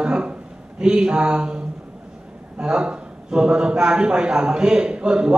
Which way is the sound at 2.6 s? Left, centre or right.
Centre.